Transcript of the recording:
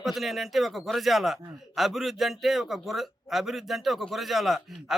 నేనంటే ఒక గురజాల, అభివృద్ధి అంటే ఒక గురజాల.